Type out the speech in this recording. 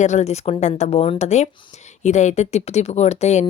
చీరలు తీసుకుంటే ఎంత బాగుంటుంది. ఇదైతే తిప్పి తిప్పి కొడితే.